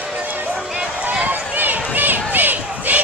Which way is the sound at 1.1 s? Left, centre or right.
Right.